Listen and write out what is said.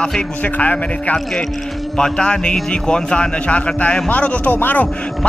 काफी गुस्से खाया मैंने इसके हाथ के, पता नहीं जी कौन सा नशा करता है। मारो दोस्तों मारो।